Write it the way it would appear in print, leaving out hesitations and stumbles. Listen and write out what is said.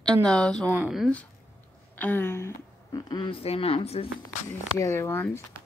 And those ones. Same ounces as the other ones.